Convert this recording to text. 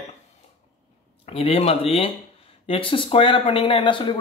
இதே மாதிரி எக்ஸ் ஸ்கொயரை பண்ணிங்கன்னா என்ன சொல்லி?